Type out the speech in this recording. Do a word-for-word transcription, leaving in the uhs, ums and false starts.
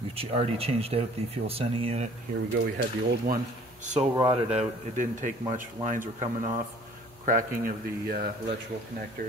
We've already changed out the fuel sending unit. Here we go, we had the old one so rotted out, it didn't take much. Lines were coming off, cracking of the uh, electrical connector.